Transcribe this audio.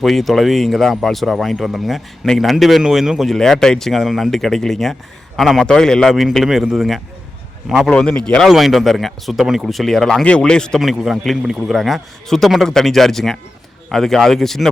போய் தொலைவி இங்கே தான் பால்சுரா வாங்கிட்டு வந்தோம்ங்க. இன்றைக்கி நண்டு வேணும் போயிருந்தோம், கொஞ்சம் லேட் ஆகிடுச்சுங்க. அதனால் நண்டு கிடைக்கலிங்க. ஆனால் மற்ற வகையில் எல்லா மீன்களுமே இருந்ததுங்க. மாப்பிள்ளை வந்து இன்றைக்கி இறால் வாங்கிட்டு வந்தாருங்க. சுத்தம் பண்ணி கொடுக்க சொல்லி இறால் அங்கேயே உள்ளே சுத்தம் பண்ணி கொடுக்குறாங்க, க்ளீன் பண்ணி கொடுக்குறாங்க. சுத்தம் பண்ணுறதுக்கு தனி சார்ஜுங்க. அதுக்கு சின்ன.